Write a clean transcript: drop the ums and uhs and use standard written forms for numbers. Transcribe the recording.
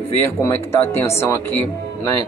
Ver como é que tá a tensão aqui na